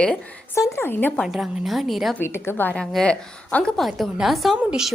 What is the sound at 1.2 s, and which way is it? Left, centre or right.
Speech, centre.